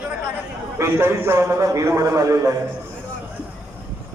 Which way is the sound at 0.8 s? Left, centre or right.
Right.